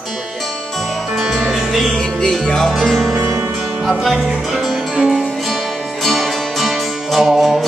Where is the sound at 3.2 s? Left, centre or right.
Right.